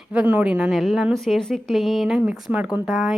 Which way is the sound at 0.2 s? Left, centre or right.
Centre.